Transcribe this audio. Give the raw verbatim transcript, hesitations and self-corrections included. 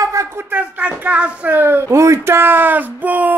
A făcut ăsta în casă? Uitați, bă!